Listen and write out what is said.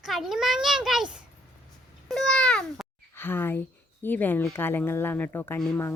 കണ്ണിമാങ്ങ guys. Hi, ഈ വേനൽക്കാലങ്ങളിലാണ് കേട്ടോ കണ്ണിമാങ്ങ.